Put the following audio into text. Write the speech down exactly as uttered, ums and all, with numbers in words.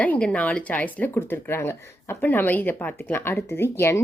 இங்கே நாலு சாய்ஸில் கொடுத்துருக்குறாங்க. அப்போ நம்ம இதை பார்த்துக்கலாம். அடுத்தது என்.